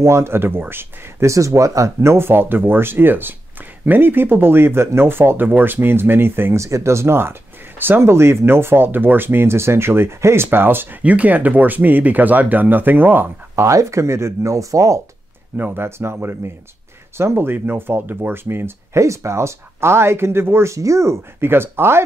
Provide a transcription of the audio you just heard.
Want a divorce. This is what a no-fault divorce is. Many people believe that no-fault divorce means many things. It does not. Some believe no-fault divorce means essentially, hey spouse, you can't divorce me because I've done nothing wrong. I've committed no fault. No, that's not what it means. Some believe no-fault divorce means, hey spouse, I can divorce you because I've